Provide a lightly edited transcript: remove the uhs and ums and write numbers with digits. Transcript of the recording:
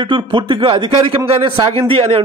Tour పూర్తిగా అధికారికంగానే సాగింది అని.